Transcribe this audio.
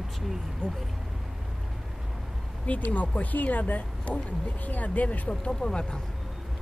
Турци и Бугари. Vidimo, oko 1900 topova tamo.